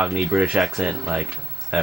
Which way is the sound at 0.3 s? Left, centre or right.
Right.